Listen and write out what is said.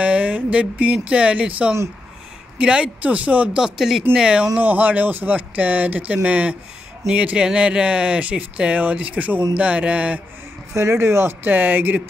Det begynte litt sånn greit, og så datt det litt ned, og nå har det også vært dette med nye trenerskifte og diskusjonen der. Føler du at gruppa